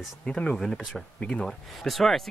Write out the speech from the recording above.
Nem tá me ouvindo, né, pessoal? Me ignora. Pessoal, é o